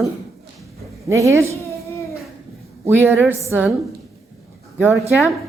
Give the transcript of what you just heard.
Nehir? Uyarırsın. Görkem?